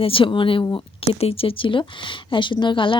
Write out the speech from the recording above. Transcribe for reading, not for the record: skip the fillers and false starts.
মানে খেতে ইচ্ছে ছিল, এত সুন্দর কালার।